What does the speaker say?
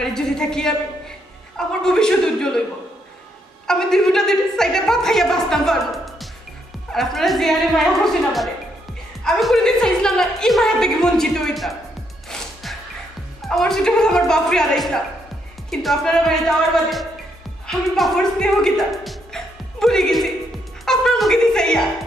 বাড়িত যদি থাকি আমি, আমার ভবিষ্যৎ উজ্জ্বল অইবো। আমি দুই মুঠা দুই চাইরটা ভাত খাইয়া বাঁচতাম পারমু। আর আপনারা যে হারে মায়া করছইন আমারে, আমি কুনুদিন চাইছিলাম না ই মায়া থাকি বঞ্চিত অইতাম। আমার ছোটবেলা আমার বাপরে হারাইছিলাম, কিন্তু আপনারার বাড়িত আওয়ার বাদে আমি বাপর স্নেহ কিতা ভুলি গেছি আপনার মুখেদি চাইয়া।